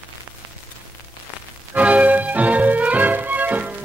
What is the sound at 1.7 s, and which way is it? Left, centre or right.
Music, right.